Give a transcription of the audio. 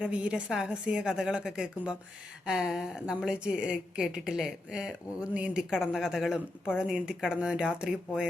വീരസാഹസിക കഥകളൊക്കെ കേൾക്കുമ്പം നമ്മൾ കേട്ടിട്ടില്ലേ, നീന്തിക്കടന്ന കഥകളും പുഴ നീന്തിക്കടന്നതും രാത്രി പോയ.